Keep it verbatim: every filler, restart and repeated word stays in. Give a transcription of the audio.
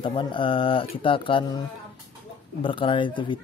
Teman, uh, kita akan berkreativitas.